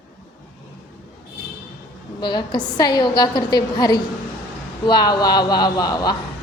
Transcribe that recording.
बघा कसा योगा करते भारी. वा वा वा वा वा.